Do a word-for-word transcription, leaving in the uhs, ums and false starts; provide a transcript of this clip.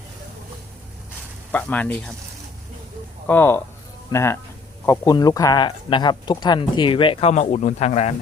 ประมาณนี้ครับ ก็นะฮะขอบคุณลูกค้านะครับ ทุกท่านที่แวะเข้ามาอุดหนุนทางร้าน